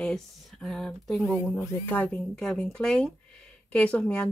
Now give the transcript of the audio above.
Tengo unos de Calvin Klein, que esos me han